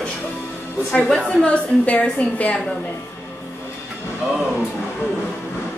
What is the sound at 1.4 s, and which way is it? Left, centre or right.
A woman's voice, left.